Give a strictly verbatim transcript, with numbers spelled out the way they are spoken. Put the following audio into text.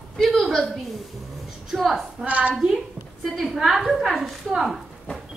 Піду в розбійники. Що, справді? Це ти правду кажеш, Томе?